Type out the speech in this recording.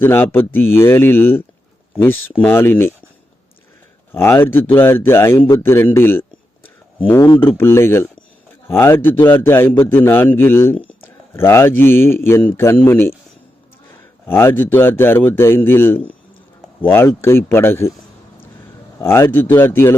1947இல் miss Malini. 1952இல் மூன்று பிள்ளைகள். 1954இல் ராஜி என் கண்மணி. 1965இல் வாழ்க்கை படகு. 1970.